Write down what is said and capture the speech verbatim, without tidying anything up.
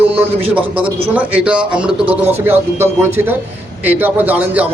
উন্নয়নের বিশেষ বাজেট ঘোষণা, এটা আমরা তো গত মাসে আমি যোগদান করেছি। এটা এটা আপনারা জানেন যে।